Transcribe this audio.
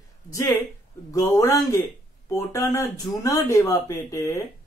જે ગૌરાંગે પોતાના જૂના દેવા પેટે.